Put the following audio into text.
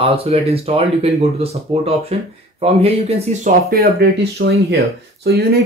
Also get installed. You can go to the support option. From here you can see software update is showing here. So you need